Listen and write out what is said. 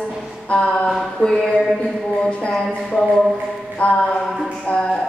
Queer people, trans folk,